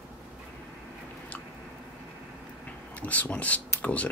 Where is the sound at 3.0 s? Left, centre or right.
Left.